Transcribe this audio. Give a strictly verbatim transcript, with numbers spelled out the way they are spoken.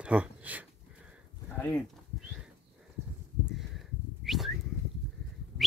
Tamam. Tamam.